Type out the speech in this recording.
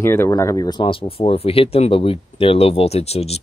Here that we're not going to be responsible for if we hit them, but they're low voltage, so just